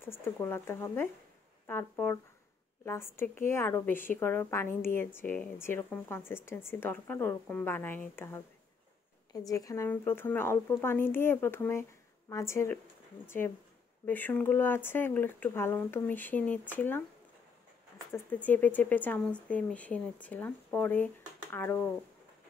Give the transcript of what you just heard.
আস্তে আস্তে গোলাতে হবে। তারপর লাস্টে গিয়ে আরও বেশি করে পানি দিয়ে যেরকম কনসিস্টেন্সি দরকার ওরকম বানায় নিতে হবে। যেখানে আমি প্রথমে অল্প পানি দিয়ে প্রথমে মাঝের যে বেসনগুলো আছে এগুলো একটু ভালো মতো মিশিয়ে নিচ্ছিলাম, আস্তে আস্তে চেপে চেপে চামচ দিয়ে মিশিয়ে নিচ্ছিলাম। পরে আরও